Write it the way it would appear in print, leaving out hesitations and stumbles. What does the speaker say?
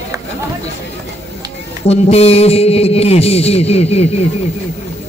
29-21।